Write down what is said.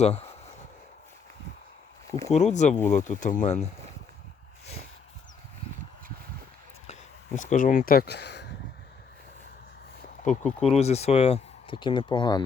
Кукурудза була тут у мене. Ну, скажу вам так, по кукурудзі соя таки непогано.